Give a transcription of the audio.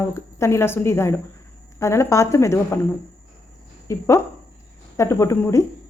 தண்ணியெலாம் சுண்டி இதாகிடும். அதனால் பார்த்து மெதுவாக பண்ணணும். இப்போது தட்டு போட்டு மூடி.